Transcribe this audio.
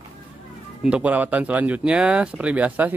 Untuk perawatan selanjutnya seperti biasa.